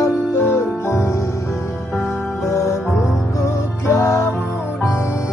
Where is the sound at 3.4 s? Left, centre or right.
Left.